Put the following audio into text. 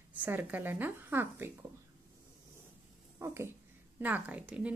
ಸರ್ಕಲನ್ನು ಹಾಕಬೇಕು. ಓಕೆ, 4 ಆಯಿತು. ಇನ್ನು.